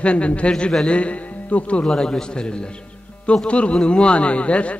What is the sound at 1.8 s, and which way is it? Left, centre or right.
A man's voice, centre.